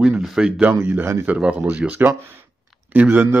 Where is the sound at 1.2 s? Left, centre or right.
Right.